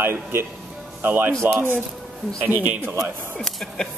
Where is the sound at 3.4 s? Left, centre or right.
Centre.